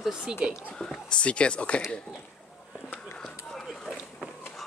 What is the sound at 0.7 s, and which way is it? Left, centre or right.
Speech, centre.